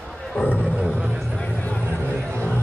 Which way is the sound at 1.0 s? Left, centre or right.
Centre.